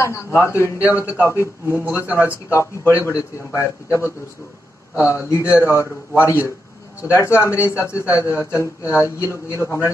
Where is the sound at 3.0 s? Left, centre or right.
Left.